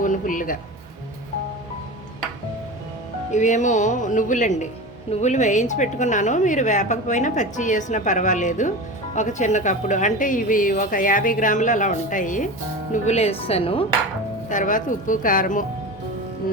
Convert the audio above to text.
ఫుల్గా. ఇవేమో నువ్వులండి. నువ్వులు వేయించి పెట్టుకున్నాను. మీరు వేపకపోయినా పచ్చి చేసినా పర్వాలేదు. ఒక చిన్న కప్పుడు, అంటే ఇవి ఒక 50 గ్రాములు అలా ఉంటాయి. నువ్వులు వేసాను. తర్వాత ఉప్పు కారము.